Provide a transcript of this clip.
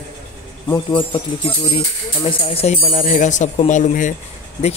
मोटू और पतलू की जोड़ी हमेशा ऐसा ही बना रहेगा, सबको मालूम है। देखिए।